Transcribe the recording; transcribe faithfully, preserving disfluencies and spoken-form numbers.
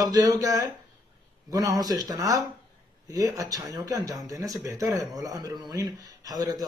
जो है वो क्या है, गुनाहों से इज्तनाब, ये अच्छाइयों के अंजाम देने से बेहतर है। मौला अमीरुल मोमिनीन हज़रत।